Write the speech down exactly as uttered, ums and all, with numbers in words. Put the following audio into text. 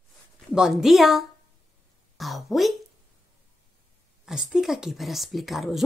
Bon dia! Avui estic aquí per explicar-vos.